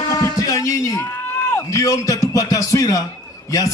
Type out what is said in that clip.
Kupitia nyinyi ndio mtatupa taswira ya.